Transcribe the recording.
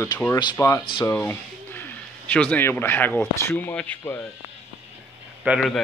A tourist spot, so she wasn't able to haggle too much, but better than.